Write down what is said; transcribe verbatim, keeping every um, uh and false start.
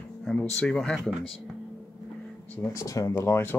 And we'll see what happens. So let's turn the light on.